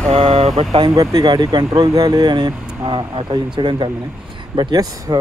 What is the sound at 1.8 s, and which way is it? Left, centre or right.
Speech, right.